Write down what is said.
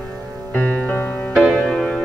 (no speech)